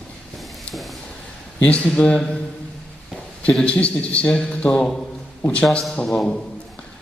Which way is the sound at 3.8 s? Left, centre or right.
Left.